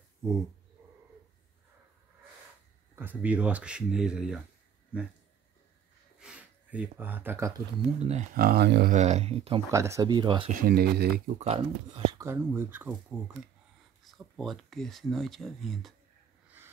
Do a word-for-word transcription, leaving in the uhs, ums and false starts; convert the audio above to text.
O... Com essa birosca chinesa aí, ó, né? Aí pra atacar todo mundo, né? Ah, meu velho. Então por causa dessa birosca chinesa aí que o cara não... Acho que o cara não veio buscar o coco, hein? Só pode, porque senão ele tinha vindo.